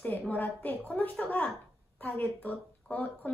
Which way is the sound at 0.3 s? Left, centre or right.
Left.